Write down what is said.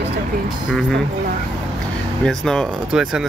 25 w Stambule. Więc no tutaj ceny.